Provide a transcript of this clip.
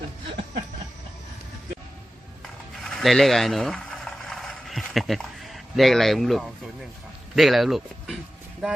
ได้เลขอะไรหนู เลขอะไรมึงลูก 201ครับ เลขอะไรลูก ได้